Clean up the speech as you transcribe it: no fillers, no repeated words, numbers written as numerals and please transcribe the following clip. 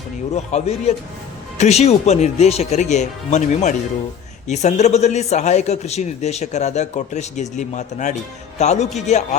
ಕಂಪನಿಯವರು ಹಾವೇರಿಯ ಕೃಷಿ ಉಪನಿರ್ದೇಶಕರಿಗೆ ಮನವಿ ಮಾಡಿದರು. ಈ ಸಂದರ್ಭದಲ್ಲಿ ಸಹಾಯಕ ಕೃಷಿ ನಿರ್ದೇಶಕರಾದ ಕೊಟ್ರೇಶ್ ಗೆಜ್ಲಿ ಮಾತನಾಡಿ, ತಾಲೂಕಿಗೆ.